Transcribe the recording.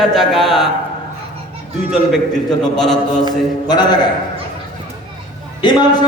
জায়গা দুইজন ব্যক্তির জন্য বরাদ্দ আছে। কটা জায়গা? ইমাম।